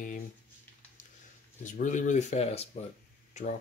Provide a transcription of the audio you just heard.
He's really, really fast, but draw